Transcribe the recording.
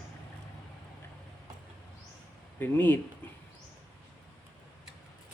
เป็นมีด